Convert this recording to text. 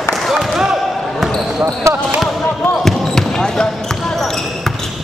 Go, go!